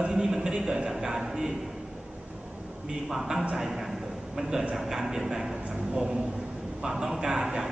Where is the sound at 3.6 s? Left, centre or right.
Centre.